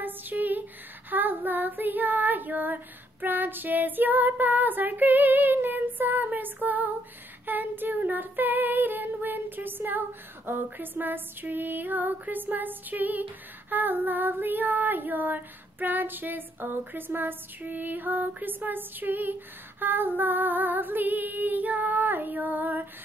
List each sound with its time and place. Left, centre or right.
0.0 s a sound: right
1.1 s child singing: right
7.4 s female singing: right